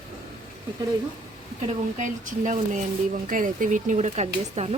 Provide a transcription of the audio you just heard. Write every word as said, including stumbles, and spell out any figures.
ఇక్కడ ఇగో ఇక్కడ వంకాయలు చిన్నగా ఉన్నాయండి. వంకాయలు అయితే వీటిని కూడా కట్ చేస్తాను.